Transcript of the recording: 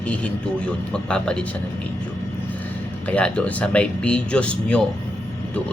Hihinto yun, magpapalit siya ng video. Kaya doon sa may videos nyo, doon.